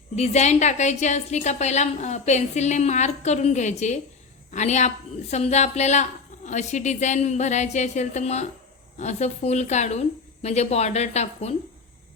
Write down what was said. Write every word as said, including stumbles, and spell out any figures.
Design टाकायची असली का पहिला पेन्सिलने मार्क करून घ्यायचे आणि आप समजा आपल्याला अशी डिझाईन भरायची असेल तर मग असं फूल काढून, म्हणजे बॉर्डर टाकून.